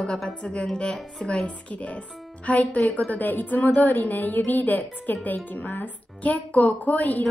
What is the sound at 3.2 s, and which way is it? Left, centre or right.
A woman's voice, left.